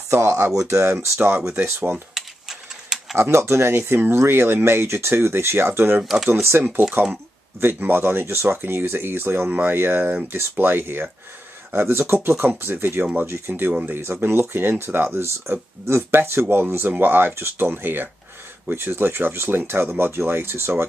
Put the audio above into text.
Thought I would start with this one. I've not done anything really major to this yet. I've done a simple comp vid mod on it just so I can use it easily on my display here. There's a couple of composite video mods you can do on these. I've been looking into that. There's better ones than what I've just done here, which is literally I've just linked out the modulator so I